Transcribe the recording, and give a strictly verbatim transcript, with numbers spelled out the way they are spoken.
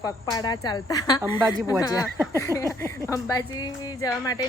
પગપાળા ચાલતા અંબાજી પહોંચ્યા. અંબાજી જવા માટે.